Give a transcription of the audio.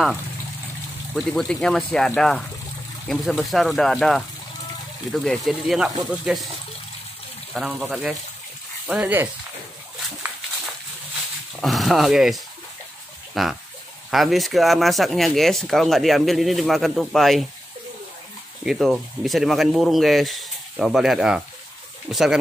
Putik-putiknya masih ada. Yang besar-besar udah ada. Gitu guys. Jadi dia nggak putus guys. Tanaman pokat guys. Mana guys? Guys. Nah, habis ke masaknya guys, kalau nggak diambil ini dimakan tupai. Gitu. Bisa dimakan burung guys. Coba lihat ah. Besarkan.